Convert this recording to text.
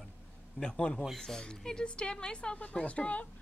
No one wants that review. I just stabbed myself with my straw.